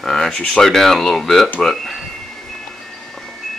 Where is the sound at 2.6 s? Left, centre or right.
Centre.